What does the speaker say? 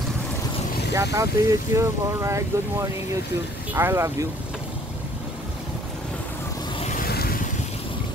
Shout out to YouTube. Alright, good morning, YouTube. I love you.